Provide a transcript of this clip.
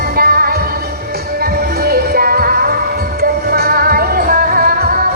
ใด นะพี่จ๋า จดหมายมาหา